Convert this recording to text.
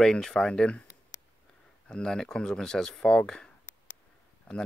Rangefinding, and then it comes up and says fog, and then